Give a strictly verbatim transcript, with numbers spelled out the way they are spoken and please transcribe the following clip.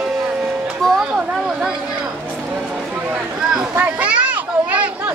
Bố, bố đâu, bố đâu.